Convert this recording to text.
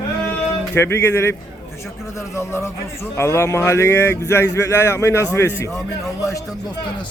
Tebrik ederim. Teşekkür ederiz. Allah razı olsun. Allah mahallene güzel hizmetler yapmayı nasip etsin. Amin. Allah işten dosttan.